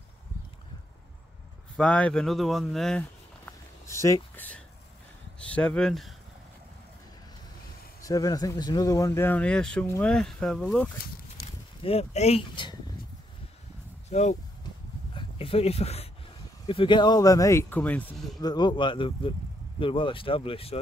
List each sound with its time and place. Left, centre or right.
1.8 s speech: centre
8.0 s speech: centre
11.8 s speech: left
14.0 s speech: left; by 18.4 s centre
18.4 s speech: centre